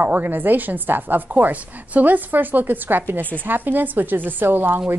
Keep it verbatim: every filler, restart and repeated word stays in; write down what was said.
Organization stuff, of course. So let's first look at Scrappiness is Happiness, which is a sew along we're